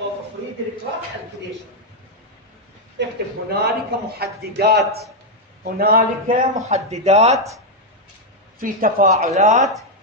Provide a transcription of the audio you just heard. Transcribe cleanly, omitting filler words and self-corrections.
Friedel Crafts alkylation. اكتب هنالك محددات، هنالك محددات في تفاعلات.